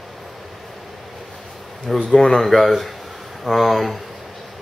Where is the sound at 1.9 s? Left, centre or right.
Centre.